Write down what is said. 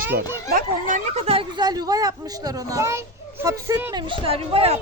Bak onlar ne kadar güzel yuva yapmışlar ona. Hapsetmemişler, yuva yapmışlar.